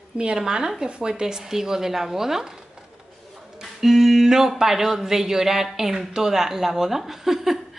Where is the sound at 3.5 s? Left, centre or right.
Centre.